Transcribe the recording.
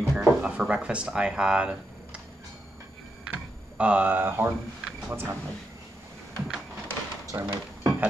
Here. For breakfast, I had hard. What's happening? Sorry, my head.